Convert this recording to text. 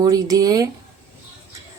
বড়ি দিয়ে।